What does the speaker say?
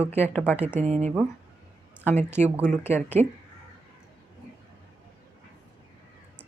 একটা বাটিতে নিয়ে নিব, আমের কিউবগুলোকে আর কি।